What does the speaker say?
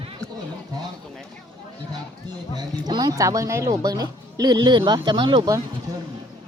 จะมึงจับเบิ่งได้รูปเบิ่งดิลื่นลื่นบ่จะมึงรูปเบิ่ง